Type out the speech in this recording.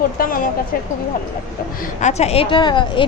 করতাম, আমার কাছে খুবই ভালো লাগতো। আচ্ছা, এটা।